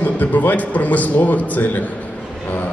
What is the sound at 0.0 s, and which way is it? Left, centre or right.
A man's voice, left.